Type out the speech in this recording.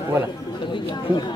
Wala.